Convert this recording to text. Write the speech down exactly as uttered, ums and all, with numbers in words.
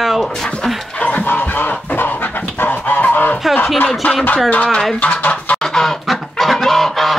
How Chino changed our lives.